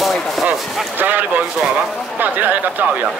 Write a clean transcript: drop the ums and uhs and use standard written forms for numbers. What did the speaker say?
好，走了你无闲煞吗？肉一个还甲走去啊。